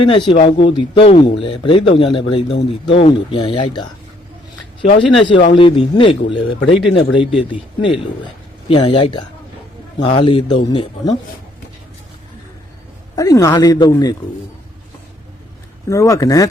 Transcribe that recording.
နဲ့ရှေ့ပေါင်း9ဒီ3ကိုလည်းဘရိတ်3ညနဲ့ဘရိတ်3ဒီ3လို့ပြန်ရိုက်တာ။ရှေ့ပေါင်း8နဲ့ရှေ့ပေါင်း4ဒီ2ကိုလည်းပဲဘရိတ်1နဲ့ဘရိတ်1ဒီ2လို့ပဲပြန်ရိုက်တာ။9 4 3 2ပေါ့နော်အဲ့ဒီ9 4 3 2ကိုကျွန်တော်တို့ကကဏ္ဍ။